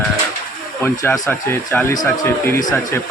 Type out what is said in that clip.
50 আছে, 40 আছে, 30 আছে।